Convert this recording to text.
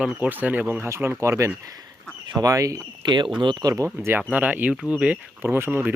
করছেন এবং হাঁস পালন করবেন, সবাইকে অনুরোধ করব যে আপনারা ইউটিউবে প্রমোশনাল ভিডিও।